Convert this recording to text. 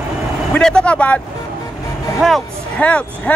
We dey talk about health, health, health.